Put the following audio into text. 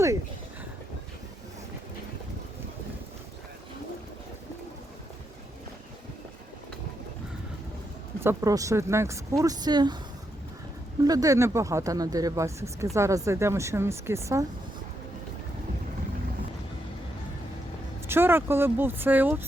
Запрошують на екскурсію. Людей небагато на Дерибасівській. Зараз зайдемо ще в міський сад. Вчора, коли був цей обстріл,